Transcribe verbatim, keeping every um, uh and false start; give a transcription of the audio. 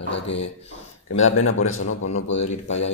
La verdad que, que me da pena por eso, ¿no? Por no poder ir para allá.